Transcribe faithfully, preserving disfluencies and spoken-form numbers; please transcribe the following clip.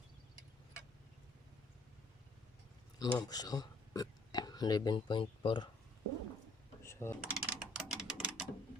Mga boss, oh. eleven point four. So,